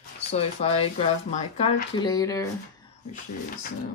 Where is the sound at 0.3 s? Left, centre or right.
Centre.